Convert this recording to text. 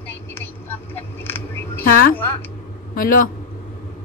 Ha? Hello?